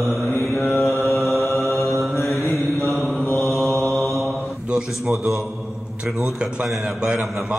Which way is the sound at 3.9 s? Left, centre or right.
Right.